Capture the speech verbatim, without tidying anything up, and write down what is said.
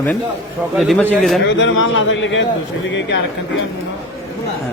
যে ডিমা চিংড়ি দেন। মাল না থাকলে কি আরেকখান থেকে আনবো না? হ্যাঁ।